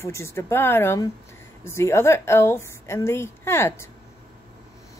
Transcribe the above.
Which is the bottom, is the other elf and the hat.